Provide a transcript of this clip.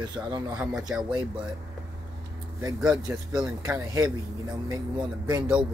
So I don't know how much I weigh, but that gut just feeling kind of heavy, you know, make me want to bend over.